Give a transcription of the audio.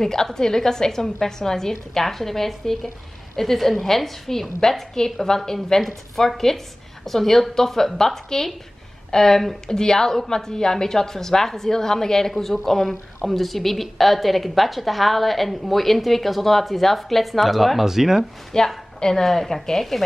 Vind ik altijd heel leuk als ze echt zo'n gepersonaliseerd kaartje erbij steken. Het is een hands-free bedcape van Invented for Kids. Zo'n heel toffe badcape. Ideaal ook, omdat die, ja, een beetje wat verzwaard is. Heel handig eigenlijk dus ook om dus je baby uit eigenlijk het badje te halen en mooi in te wikkelen zonder dat hij zelf kletsnat wordt. Ja, laat maar zien, hè. Ja, en ga kijken.